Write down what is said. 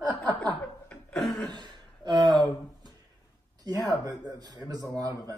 Yeah, but it was a lot of events.